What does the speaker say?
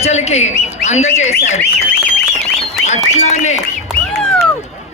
ప్రజలకి అందజేశారు. అట్లానే.